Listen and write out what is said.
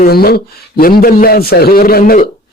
നിന്ന് എന്തെല്ലാം സഹകരണങ്ങൾ.